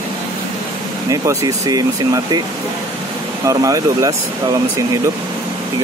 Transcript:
Ini posisi mesin mati normalnya 12, kalau mesin hidup 13.